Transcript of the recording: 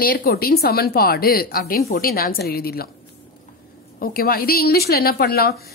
நேர்கோட்டின் சமன்பாடு அப்படின்னு போட்டு இந்த ஆன்சர் எழுதிடலாம். ஓகேவா? இதே இங்கிலீஷ்ல என்ன பண்ணலாம்?